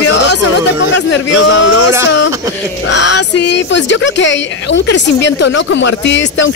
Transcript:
Nervioso, no te pongas nervioso. Ah, sí, pues yo creo que un crecimiento, ¿no? Como artista, un